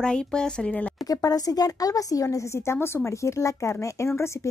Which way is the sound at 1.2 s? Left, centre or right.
Left.